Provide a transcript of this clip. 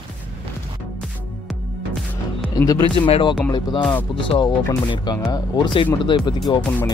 இந்த பிரிட்ஜ் மேடவாக்கம்ல இப்போ தான் புதுசாக ஓப்பன் பண்ணியிருக்காங்க. ஒரு சைடு மட்டும் தான் இப்போதைக்கு ஓப்பன் பண்ணி.